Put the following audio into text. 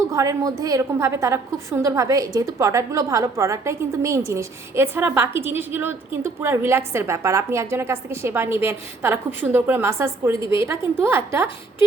ঘরের মধ্যে এরকমভাবে তারা খুব সুন্দরভাবে, যেহেতু প্রোডাক্টগুলো ভালো, প্রোডাক্টটাই কিন্তু মেইন জিনিস। এছাড়া বাকি জিনিসগুলো কিন্তু পুরো রিল্যাক্সের ব্যাপার। আপনি একজনের কাছ থেকে সেবা নেবেন, তারা খুব সুন্দর করে মাসাজ করে দিবে, এটা কিন্তু একটা।